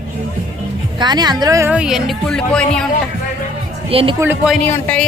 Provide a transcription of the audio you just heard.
కానీ అందులో ఎన్ని కుళ్ళిపోయినాయి ఉంటాయి.